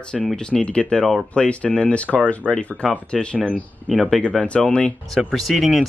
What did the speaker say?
And we just need to get that all replaced, and then this car is ready for competition and, you know, big events only. So proceeding into